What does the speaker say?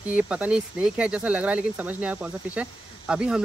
कि ये पता नहीं स्नेक है जैसा लग रहा है, लेकिन समझ नहीं आया कौन सा फिश है। अभी हम।